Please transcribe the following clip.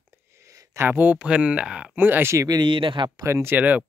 ถ้าผู้เพิ่นมืออาชีพอีหลีนะครับ เพิ่นจะเลือก